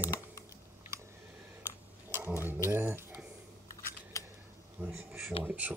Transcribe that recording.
On there, making sure it's